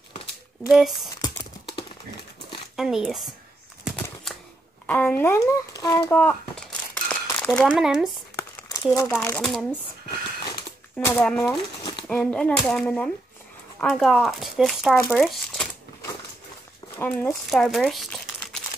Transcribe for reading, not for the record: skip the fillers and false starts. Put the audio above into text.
This, and these. And then I got little M&Ms, little guys M&Ms, another M&M, and another M&M. I got this Starburst, and this Starburst.